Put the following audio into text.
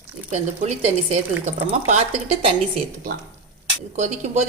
இப்போ இந்த புளி தண்ணி சேர்த்ததுக்கப்புறமா பார்த்துக்கிட்டு தண்ணி சேர்த்துக்கலாம். இது கொதிக்கும் போது.